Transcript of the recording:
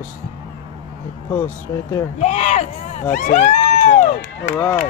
The post right there. Yes! That's it. Good job. All right.